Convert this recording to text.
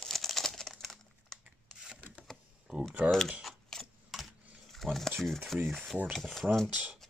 Code card. 1, 2, 3, 4 to the front.